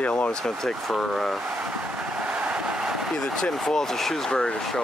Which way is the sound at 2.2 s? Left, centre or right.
Right.